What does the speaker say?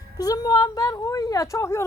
Bizim Muammer uyuyor. Çok yoruldu.